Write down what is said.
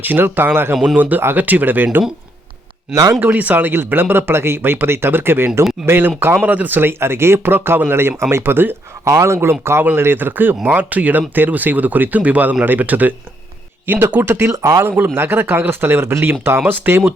கட்சியினர் தானாக முன்வந்து அகற்றிவிட வேண்டும். 4 வழி சாலையில் விளம்பர பலகை வைப்பதை தவிர்க்க வேண்டும். மேலும் காமராஜர் சிலை அருகே புறக்காவல் நிலையம் அமைப்பது, ஆலங்குளம் காவல் நிலையத்திற்கு மாற்று இடம் தேர்வு செய்வது குறித்தும் விவாதம் நடைபெற்றது. இந்த கூட்டத்தில் ஆலங்குளம் நகர காங்கிரஸ் தலைவர் வில்லியம் தாமஸ், தேமுதிக.